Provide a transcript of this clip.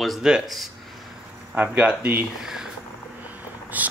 Was this. I've got the